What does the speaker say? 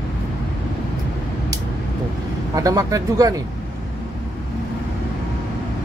Tuh, ada magnet juga nih.